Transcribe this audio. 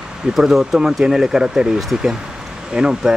Il prodotto mantiene le caratteristiche e non perde.